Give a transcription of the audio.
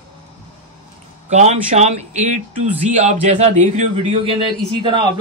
काम शाम A to Z आप जैसा देख रहे हो वीडियो के अंदर, इसी तरह आप।